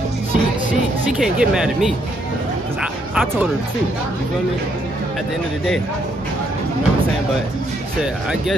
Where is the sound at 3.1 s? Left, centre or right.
Centre.